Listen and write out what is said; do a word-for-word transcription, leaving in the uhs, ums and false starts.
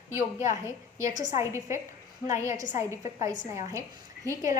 योग्य आहे. याचे साईड इफेक्ट नाही, याचे साईड इफेक्ट काहीच नाही आहे. ही केल्या.